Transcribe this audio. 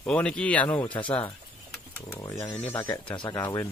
Oh, niki anu jasa. Oh, yang ini pakai jasa kawin.